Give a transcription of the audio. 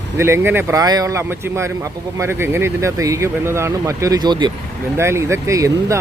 ഇതിലെങ്ങനെ പ്രായമുള്ള അമ്മച്ചിമാരും അപ്പൂപ്പന്മാരൊക്കെ എങ്ങനെ ഇതിന്റെ അകത്ത് ഇരിക്കും എന്നതാണ് മറ്റൊരു ചോദ്യം. എന്തായാലും ഇതൊക്കെ.